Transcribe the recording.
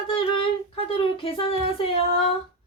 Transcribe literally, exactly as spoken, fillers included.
카드를 카드를 계산을 하세요.